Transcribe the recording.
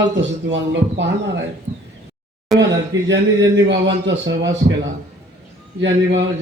तसं तुम्हाला लोक पाहणार आहेत. की ज्यांनी ज्यांनी बाबांचा सहवास केला, ज्यांनी बाबा.